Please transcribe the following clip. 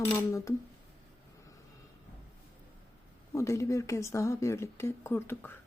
Tamamladım. Modeli bir kez daha birlikte kurduk.